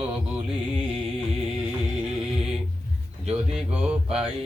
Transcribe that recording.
বুলি। যদি গো পাই।